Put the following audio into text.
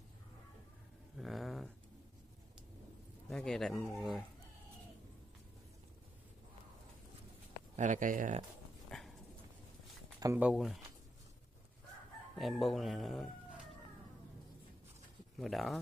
Đó. Lá cây đẹp mọi người. Đây là cây ambu này. Ambu này nó màu đỏ.